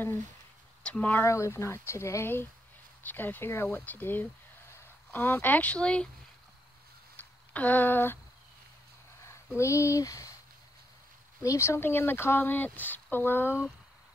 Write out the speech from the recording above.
Tomorrow, if not today. Just gotta figure out what to do. Actually, leave something in the comments below.